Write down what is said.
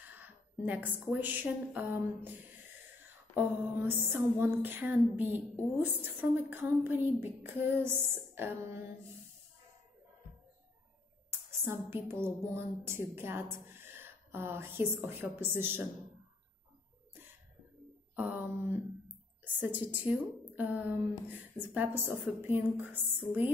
Next question. Someone can be ousted from a company because some people want to get his or her position. 32. The purpose of a pink slip.